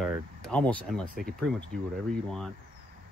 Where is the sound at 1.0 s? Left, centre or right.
Right.